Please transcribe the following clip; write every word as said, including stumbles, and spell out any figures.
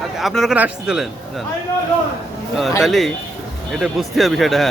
আপনার ওখানে আসতে চলেন যান। ও, তাহলে এটা বুঝতে হবে বিষয়টা, হ্যাঁ।